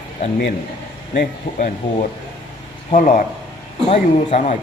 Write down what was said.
อันเม่นในอันโพสต์พ่อหลอดมาอยู่สาวน้อย